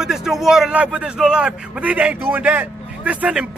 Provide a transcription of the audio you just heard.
There's no water, life where there's no life. But they ain't doing that. They're sending.